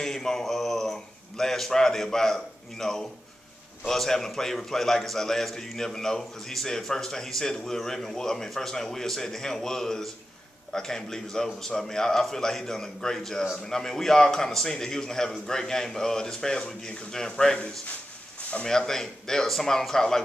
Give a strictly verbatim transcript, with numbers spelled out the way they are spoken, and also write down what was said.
Team on uh, last Friday about, you know, us having to play every play like it's our last, because you never know. Because he said first thing he said to Will Redmond, was, I mean, first thing Will said to him was, I can't believe it's over. So, I mean, I, I feel like he done a great job. And, I mean, we all kind of seen that he was going to have a great game uh, this past weekend, because during practice, I mean, I think there somebody caught like.